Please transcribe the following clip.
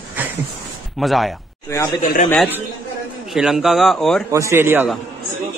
मजा आया। तो यहाँ पे चल रहा है मैच श्रीलंका का और ऑस्ट्रेलिया का।